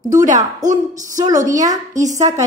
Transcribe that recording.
Dura un solo día y saca